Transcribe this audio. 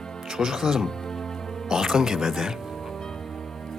Çocuklarım altın gibidir.